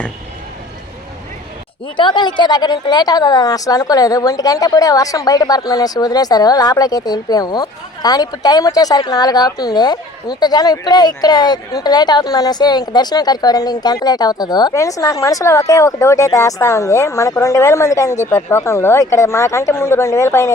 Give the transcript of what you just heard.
ఈ టోకెన్లు ఇచ్చే దగ్గర ఇంత లేట్ అవుతుంది అని అసలు అనుకోలేదు. 1 గంట అప్పుడే వర్షం బయట పడుతుంది అనేసి వదిలేశారు. లోపలికి అయితే వెళ్ళిపోయాము. కానీ ఇప్పుడు టైం వచ్చేసరికి 4 అవుతుంది. ఇంత జనం ఇప్పుడే ఇక్కడ ఇంత లేట్ అవుతుంది అనేసి ఇంక దర్శనం కాడ చూడండి ఇంకెంత లేట్ అవుతుందో. ఫ్రెండ్స్, నాకు మనసులో ఒకే ఒక డౌట్ అయితే వేస్తా ఉంది. మనకు 2000 మందికి అని చెప్పారు టోకన్లు. ఇక్కడ మాకంటే ముందు 2000 పైన.